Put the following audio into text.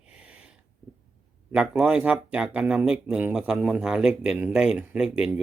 หลักร้อยครับจากการนำเลข1มาคำนวณหาเลขเด่นได้เลขเด่นอยู่